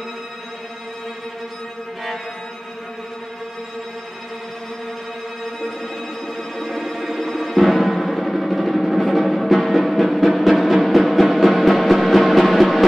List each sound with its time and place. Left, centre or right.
6.6 s music: centre